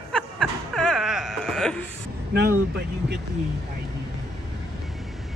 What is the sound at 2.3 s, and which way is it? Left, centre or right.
Speech, right.